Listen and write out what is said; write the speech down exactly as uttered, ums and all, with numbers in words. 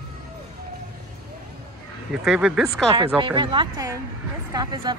Your favorite Biscoff is open. Our favorite latte. Biscoff is open.